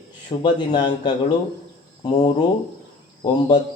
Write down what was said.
ಶುಭ ದಿನಾಂಕಗಳು 3, 9.